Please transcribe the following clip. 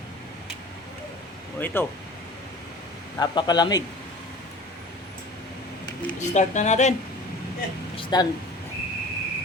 O ito. Napakalamig. Start na natin. Stand.